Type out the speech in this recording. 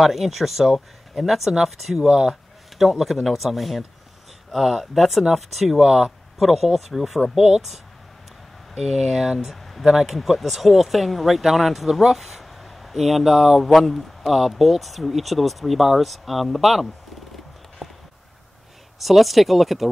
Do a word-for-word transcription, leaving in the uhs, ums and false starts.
About an inch or so, and that's enough to, uh, don't look at the notes on my hand, uh, that's enough to uh, put a hole through for a bolt, and then I can put this whole thing right down onto the roof and uh, run uh, bolts through each of those three bars on the bottom. So let's take a look at the